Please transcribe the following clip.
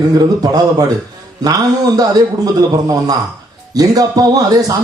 படாத பாடு. நானும் வந்து அதே குடும்பத்தில் பிறந்தவன் தான். எங்க அப்பாவும் அதே சாமி.